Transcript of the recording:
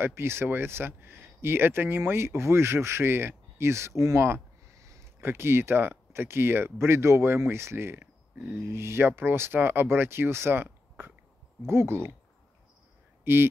описывается. И это не мои выжившие из ума какие-то такие бредовые мысли. Я просто обратился к Гуглу. И